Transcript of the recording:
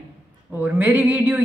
और मेरी वीडियो।